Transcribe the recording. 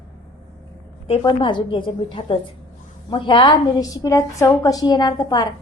ते पण भाजून घ्यायचं मिठातच. मग ह्या रेसिपीला चव कशी येणार तर पार.